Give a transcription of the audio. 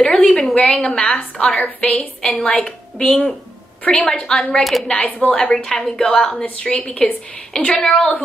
Literally been wearing a mask on our face and like being pretty much unrecognizable every time we go out on the street, because in general,